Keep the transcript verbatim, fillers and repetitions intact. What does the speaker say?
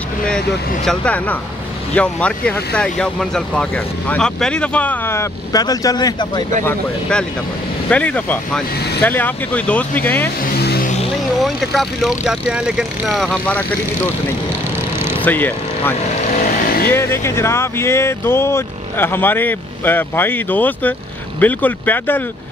में जो चलता है ना, या मर के हटता है या मंजिल पा के हटता है। हाँ। आप पहली दफ़ा पैदल चल रहे हैं? दफ़ा पहली दफ़ा। पहली दफ़ा? हाँ जी। पहले आपके कोई दोस्त भी गए हैं? नहीं, वो तो काफ़ी लोग जाते हैं, लेकिन हमारा करीबी दोस्त नहीं है। सही है। हाँ जी। ये देखें जनाब, ये दो हमारे भाई दोस्त बिल्कुल पैदल।